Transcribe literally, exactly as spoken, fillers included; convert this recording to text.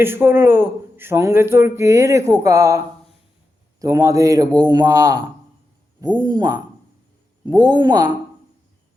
করলো, সঙ্গে তোর কে রে খোকা? তোমাদের বৌমা। বৌমা, বৌমা।